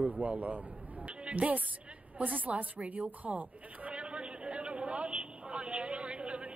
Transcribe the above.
Was well loved. This was his last radio call.